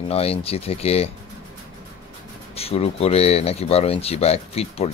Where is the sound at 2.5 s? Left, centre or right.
Left.